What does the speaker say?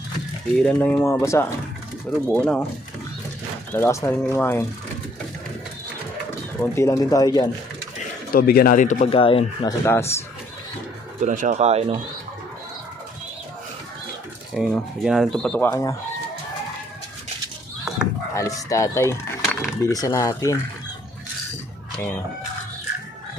Ilan lang yung mga basa. Pero buo na oh. Lalakas na rin yung imahin. Konti lang din tayo dyan. Ito, bigyan natin ito pagkain. Nasa taas. Ito lang siya kakain oh. Ayun oh. Bigyan natin ito patukaan niya. Alis si tatay. Bilisan natin. Ayun oh.